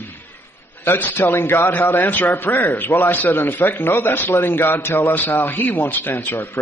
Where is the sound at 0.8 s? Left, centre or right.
Left.